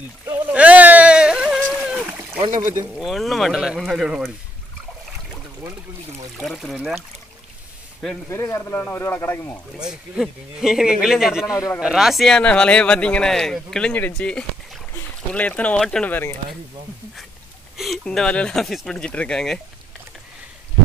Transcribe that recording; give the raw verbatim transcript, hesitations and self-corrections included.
ஒண்ணு பத்தி ஒண்ணும் மாட்டல. முன்னாடி விட மாட்டேன். ஒண்ணு புள்ளிக்கு மாட்டேன். கருத்து இல்ல. பெரிய பெரிய நேரத்துல வேணா ஒரு வேளை கிடைக்குமோ? கிழிஞ்சிடுச்சு. ராசியான வலையை பார்த்தீங்கன்னா கிழிஞ்சிடுச்சு. உள்ள எத்தனை ஓட்டுன்னு பாருங்க. இந்த வலையில ஆஃபீஸ் படிச்சிட்டு இருக்காங்க.